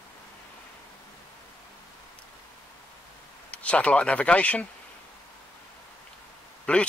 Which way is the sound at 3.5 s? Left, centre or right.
Centre.